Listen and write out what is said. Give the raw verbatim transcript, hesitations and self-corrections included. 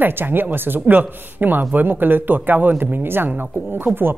Thể trải nghiệm và sử dụng được, nhưng mà với một cái lứa tuổi cao hơn thì mình nghĩ rằng nó cũng không phù hợp.